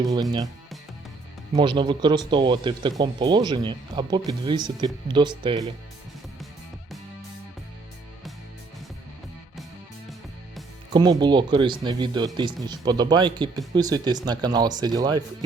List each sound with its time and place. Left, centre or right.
0.0 s speech: centre
1.5 s speech: centre
10.9 s speech: centre